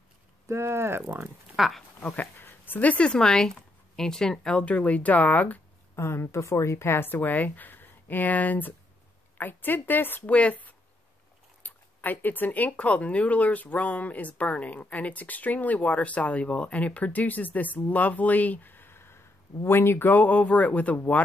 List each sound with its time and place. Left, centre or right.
0.5 s speech: right
1.6 s speech: centre
2.0 s speech: left
5.9 s speech: left; by 21.0 s centre